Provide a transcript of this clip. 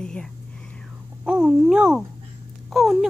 Here. Oh no. Oh no.